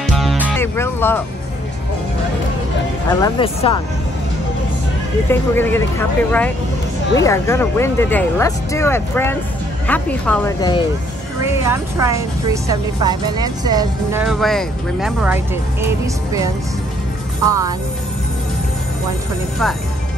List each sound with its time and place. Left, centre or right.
0.0 s music: centre
3.1 s speech: centre
5.3 s speech: centre
11.6 s a woman's voice: centre
17.5 s a woman's voice: centre